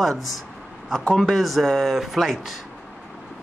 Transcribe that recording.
Words, Akombe's flight.